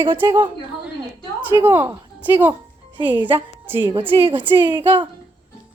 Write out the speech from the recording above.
치고 치고 치고 치고 시작. 치고 치고 치고.